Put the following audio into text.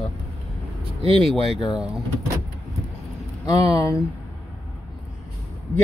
Anyway, girl.